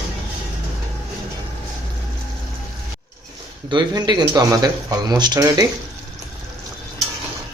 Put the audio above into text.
দই ভেন্ডি কিন্তু আমাদের অলমোস্ট রেডি।